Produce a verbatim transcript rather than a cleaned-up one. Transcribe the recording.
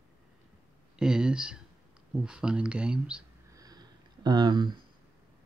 is all fun and games. Um,